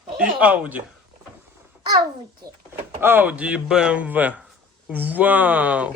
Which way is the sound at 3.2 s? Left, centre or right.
Centre.